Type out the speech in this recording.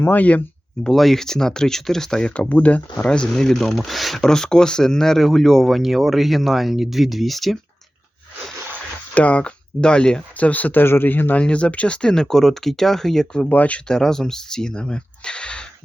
Немає. Була їх ціна 3400, яка буде, наразі невідомо. Розкоси нерегульовані, оригінальні 2200. Так, далі це все теж оригінальні запчастини, короткі тяги, як ви бачите, разом з цінами.